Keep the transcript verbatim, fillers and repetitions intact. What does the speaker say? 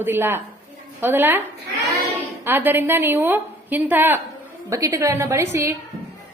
ಹೌದಲ್ಲ? ಆದ್ದರಿಂದ ನೀವು ಇಂಥ ಬಕೆಟ್ಗಳನ್ನು ಬಳಸಿ.